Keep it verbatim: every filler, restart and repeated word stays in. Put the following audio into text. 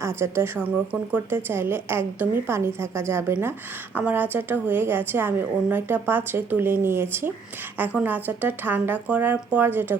আচারটা সংরক্ষণ করতে চাইলে একদমই পানি থাকা যাবে না। আমার আচারটা হয়ে গেছে, আমি অন্য একটা পাত্রে তুলে নিয়েছি। এখন আচারটা ঠান্ডা করার পর যেটা